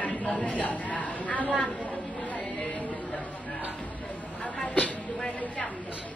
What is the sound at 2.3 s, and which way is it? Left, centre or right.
Music, left.